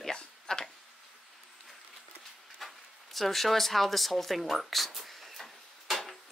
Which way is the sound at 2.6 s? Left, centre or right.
Centre.